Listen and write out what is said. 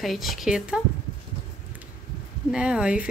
A etiqueta, né, ó, e